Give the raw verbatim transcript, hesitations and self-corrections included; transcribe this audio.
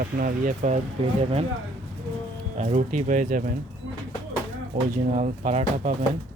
আপনার ইয়ে পেয়ে যাবেন, রুটি পেয়ে যাবেন, অরিজিনাল পারাঠা পাবেন।